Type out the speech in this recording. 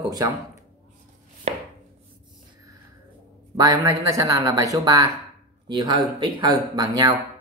Cuộc sống. Bài hôm nay chúng ta sẽ làm là bài số 3, nhiều hơn, ít hơn, bằng nhau.